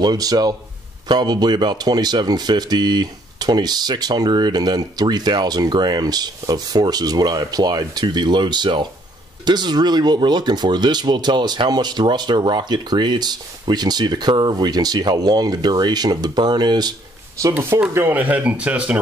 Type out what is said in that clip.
Load cell, probably about 2750, 2600, and then 3000 grams of force is what I applied to the load cell. This is really what we're looking for. This will tell us how much thrust our rocket creates. We can see the curve, we can see how long the duration of the burn is. So before going ahead and testing a